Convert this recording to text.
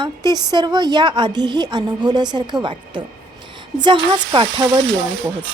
ते सर्व याआधीही अनुभवल्यासारखं वाटतं. जहाज काठावर येऊन पोहोचलं.